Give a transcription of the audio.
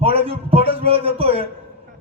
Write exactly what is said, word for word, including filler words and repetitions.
थोड्या दिवस थोड्याच वेळ देतोय.